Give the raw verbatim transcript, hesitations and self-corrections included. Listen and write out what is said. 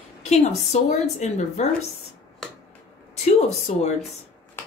King of Swords in reverse. Two of Swords.